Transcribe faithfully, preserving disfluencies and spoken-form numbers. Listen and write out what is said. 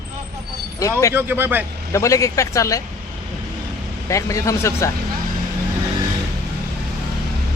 एक pack. Okay okay, bye bye. Double एक एक पॅक चाललाय. पॅक म्हणजे थम्सअपचा.